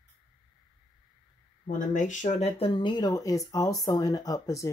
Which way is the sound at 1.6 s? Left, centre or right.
Left.